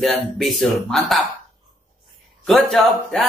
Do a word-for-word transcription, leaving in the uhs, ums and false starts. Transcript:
Bisul. Mantap. Good job.